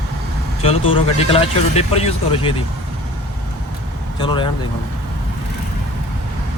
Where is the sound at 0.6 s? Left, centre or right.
Centre.